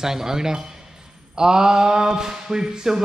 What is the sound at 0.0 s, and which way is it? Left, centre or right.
Speech, centre.